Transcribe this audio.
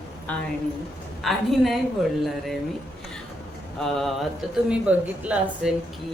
आणि आणि नाही बोलणार आहे मी. तर तुम्ही बघितलं असेल की.